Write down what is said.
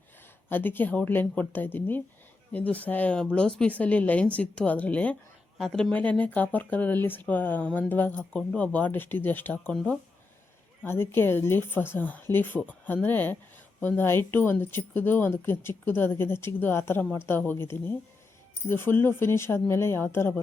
ಅದಕ್ಕೆ ಔಟ್ಲೈನ್ ಕೊಡ್ತಾಯಿದ್ದೀನಿ. ಇದು blouse ಪೀಸಲ್ಲಿ lines ಇತ್ತು ಅದರಲ್ಲಿ, ಅದ್ರ ಮೇಲೇ ಕಾಪರ್ ಕಲರಲ್ಲಿ ಸ್ವಲ್ಪ ಮಂದವಾಗಿ ಹಾಕ್ಕೊಂಡು, ಆ ಬಾರ್ಡ್ರ್ ಎಷ್ಟಿದೆ ಅಷ್ಟು ಹಾಕ್ಕೊಂಡು, ಅದಕ್ಕೆ ಲೀಫು ಅಂದರೆ ಒಂದು ಹೈಟು, ಒಂದು ಚಿಕ್ಕದು, ಒಂದು ಚಿಕ್ಕದು, ಅದಕ್ಕಿಂತ ಚಿಕ್ಕದು, ಆ ಥರ ಮಾಡ್ತಾ ಹೋಗಿದ್ದೀನಿ. ಇದು ಫುಲ್ಲು ಫಿನಿಶ್ ಆದಮೇಲೆ ಯಾವ ಥರ ಬರುತ್ತೆ.